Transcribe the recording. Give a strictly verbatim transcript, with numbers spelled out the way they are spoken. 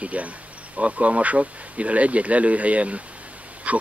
Igen alkalmasak, mivel egy-egy lelőhelyen sok.